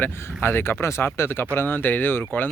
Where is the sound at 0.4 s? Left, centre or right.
Left.